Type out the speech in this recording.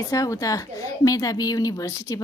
छ उता मेधावी युनिभर्सिटी।